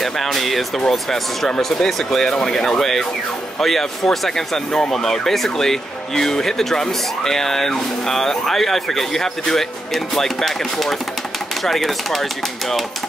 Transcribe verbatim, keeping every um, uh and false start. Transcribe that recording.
Auni is the world's fastest drummer, so basically, I don't want to get in her way. Oh yeah, four seconds on normal mode. Basically, you hit the drums, and uh, I, I forget, you have to do it in like back and forth, try to get as far as you can go.